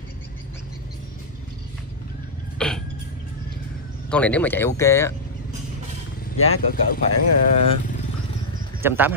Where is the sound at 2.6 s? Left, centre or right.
Centre.